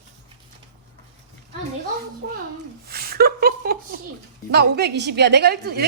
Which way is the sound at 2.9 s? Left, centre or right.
Right.